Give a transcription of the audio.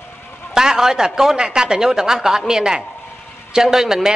តែឲ្យតែកូនអកតញ្ញូទាំងអស់ក៏អត់មានដែរ។ ចឹងដូចមិនមែន។